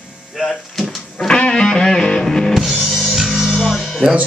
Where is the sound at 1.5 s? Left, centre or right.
Centre.